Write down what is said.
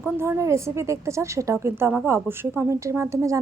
কোন ধরনের রেসিপি দেখতে চান সেটাও কিন্তু আমাকে অবশ্যই কমেন্টের মাধ্যমে জানাবেন।